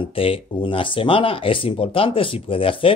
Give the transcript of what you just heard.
Una semana. Es importante si puede hacer.